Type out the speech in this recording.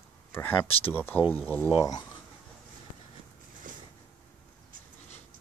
Perhaps to uphold the law.